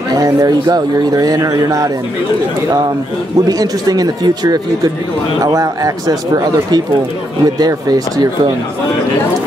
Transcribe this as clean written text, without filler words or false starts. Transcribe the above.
And there you go. You're either in or you're not in. Would be interesting in the future if you could allow access for other people with their face to your phone.